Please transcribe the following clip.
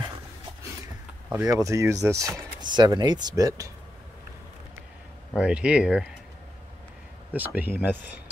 I'll be able to use this 7/8 bit right here, this behemoth.